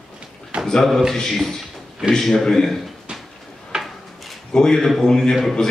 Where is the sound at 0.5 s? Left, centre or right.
Right.